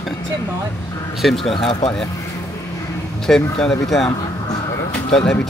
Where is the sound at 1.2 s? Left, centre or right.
Centre.